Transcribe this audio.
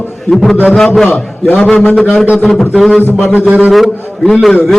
ఇప్పుడు దాదాపు 50 మంది కార్యకర్తలు ఇప్పుడు తెలుగుదేశం పార్టీలో చేరారు. వీళ్ళు.